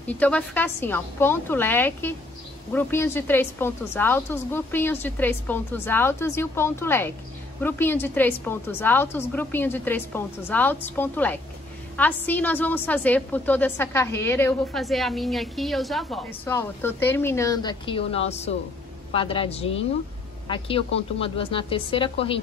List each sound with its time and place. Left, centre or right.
0.0 s a woman's voice: centre